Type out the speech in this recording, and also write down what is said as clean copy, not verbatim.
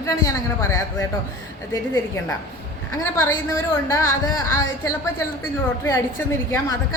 ഞാൻ അങ്ങനെ പറയാത്തത് കേട്ടോ, തെറ്റിദ്ധരിക്കണ്ട. അങ്ങനെ പറയുന്നവരും ഉണ്ട്. അത് ചിലപ്പോൾ ചിലർക്ക് ലോട്ടറി അടിച്ചെന്നിരിക്കാം. അതൊക്കെ.